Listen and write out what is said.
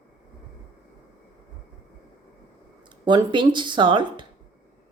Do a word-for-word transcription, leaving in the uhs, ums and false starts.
One pinch salt.